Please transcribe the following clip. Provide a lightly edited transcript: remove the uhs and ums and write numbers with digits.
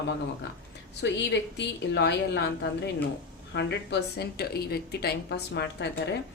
ಅವಾಗವಾಗ. ಸೊ ಈ ವ್ಯಕ್ತಿ ಲಾಯಲ್ ಅಂತಂದರೆ ನೋ, 100% ಈ ವ್ಯಕ್ತಿ ಟೈಮ್ ಪಾಸ್ ಮಾಡ್ತಾ ಇದ್ದಾರೆ.